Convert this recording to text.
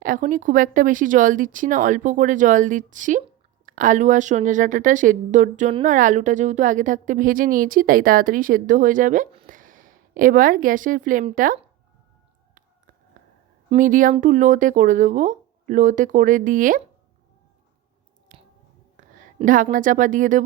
এখনই খুব একটা বেশি জল দিচ্ছি না, অল্প করে জল দিচ্ছি আলু আর সজনে ডাঁটাটা সেদ্ধর জন্য। আর আলুটা যেহেতু আগে থাকতে ভেজে নিয়েছি তাই তাড়াতাড়ি সেদ্ধ হয়ে যাবে। এবার গ্যাসের ফ্লেমটা মিডিয়াম টু লোতে করে দেবো। লোতে করে দিয়ে ঢাকনা চাপা দিয়ে দেবো।